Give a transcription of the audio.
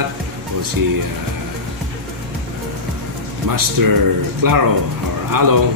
O si Master Claro or Along.